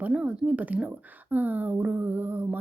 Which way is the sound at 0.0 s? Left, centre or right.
Centre.